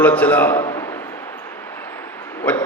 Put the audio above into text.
ചില.